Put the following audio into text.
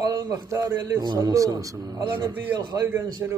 على المختار اللي تصلون على نبي الخلق.